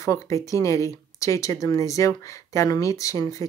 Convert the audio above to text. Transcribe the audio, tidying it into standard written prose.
Foc pe tinerii, cei ce Dumnezeu te-a numit și.